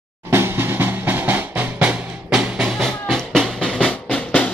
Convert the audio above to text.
(no speech)